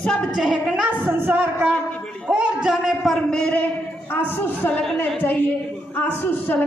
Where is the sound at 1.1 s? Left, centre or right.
Right.